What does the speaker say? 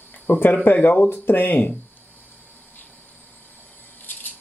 Eu quero pegar outro trem.